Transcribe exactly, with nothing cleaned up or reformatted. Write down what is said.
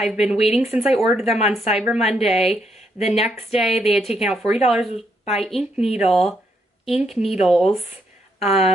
I've been waiting since I ordered them on Cyber Monday. The next day they had taken out forty dollars by Ink Needle, Ink Needles. Um,